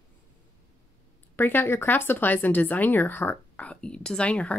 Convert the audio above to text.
Break out your craft supplies and design your heart.